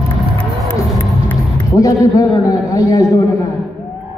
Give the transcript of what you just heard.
We got to do better than that. How you guys doing tonight?